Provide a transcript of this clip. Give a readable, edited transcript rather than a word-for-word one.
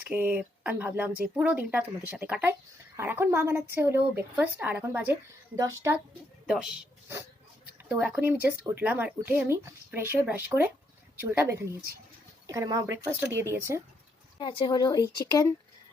আজকে আমি ভাবলাম যে পুরো দিনটা তোমাদের সাথে কাটাই। আর এখন মা বানাচ্ছে হলো ব্রেকফাস্ট, আর এখন বাজে 10:10। তো এখনই আমি জাস্ট উঠলাম, আর উঠে আমি ফ্রেশ হয়ে ব্রাশ করে চুলটা বেঁধে নিয়েছি। এখানে মা ব্রেকফাস্টও দিয়ে দিয়েছে। আছে হলো এই চিকেন।